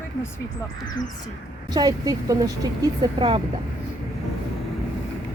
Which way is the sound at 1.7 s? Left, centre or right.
Centre.